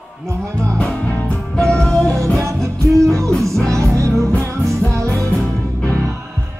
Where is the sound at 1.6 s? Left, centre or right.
Centre.